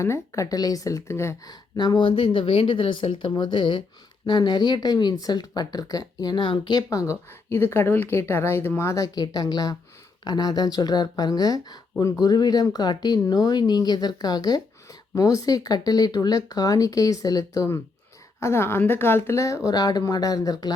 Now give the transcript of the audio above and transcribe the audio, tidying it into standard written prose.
கட்டளையை செலுத்துங்க. நம்ம வந்து இந்த வேண்டுதலை செலுத்தும் போது நான் நிறைய டைம் இன்சல்ட் பட்டிருக்கேன். ஏன்னா அவங்க கேட்பாங்க, இது கடவுள் கேட்டாரா, இது மாதா கேட்டாங்களா? ஆனால் அதான் சொல்கிறார் பாருங்க, உன் குருவிடம் காட்டி நோய் நீங்கியதற்காக மோசே கட்டளையிட்டுள்ள காணிக்கையை செலுத்தும். அதான் அந்த காலத்தில் ஒரு ஆடு மாடாக இருந்திருக்கலாம்.